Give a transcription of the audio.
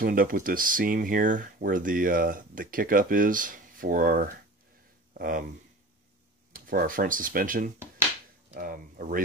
End up with this seam here where the kickup is for our front suspension. A